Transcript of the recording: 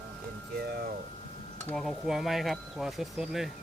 เอ็นแก้ว ขัวเขาขัวไหมครับขัวสดๆเลย